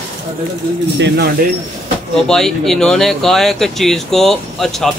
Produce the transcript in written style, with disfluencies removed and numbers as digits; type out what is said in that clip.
तीन अंडे। तो भाई, इन्होंने कहा है कि चीज़ को अच्छा।